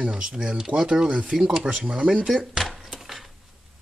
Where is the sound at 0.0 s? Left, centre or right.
Centre.